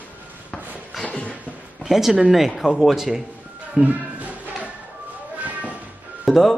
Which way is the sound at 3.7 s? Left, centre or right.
Right.